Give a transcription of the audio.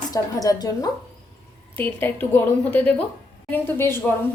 মাছটা ভাজার জন্য তেলটা একটু গরম হতে দেব, কিন্তু বেশ গরম।